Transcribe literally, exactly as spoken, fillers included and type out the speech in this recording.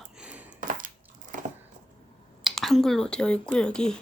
한글로 되어 있고요. 여기.